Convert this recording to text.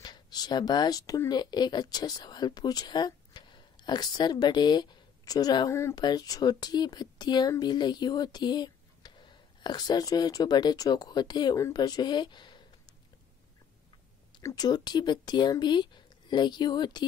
शाबाश, तुमने एक अच्छा सवाल पूछा। अक्सर बड़े चौराहों पर छोटी बत्तियां भी लगी होती है। अक्सर जो है जो बड़े चौक होते हैं उन पर जो है छोटी बत्तियां भी लगी होती।